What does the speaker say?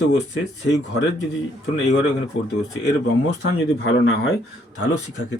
বসছে সেই ঘরের যদি ধরুন এই ঘরে ওখানে পড়তে বসছে, এর ব্রহ্মস্থান যদি ভালো না হয় তাহলেও শিক্ষাক্ষেত্রে।